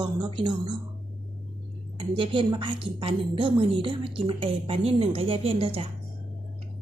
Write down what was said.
องเนาะพี่น้องเนาะ อันยายเพ็ญมาพากินปลานึ่งเด้อมื้อนี้เด้อมากินปลานิ่นนึ่งกับยายเพ็ญเด้อจ้ะ